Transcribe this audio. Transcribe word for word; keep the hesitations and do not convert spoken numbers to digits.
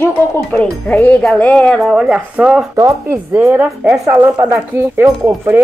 Que eu comprei. Aí, galera, olha só, topzera. Essa lâmpada aqui eu comprei.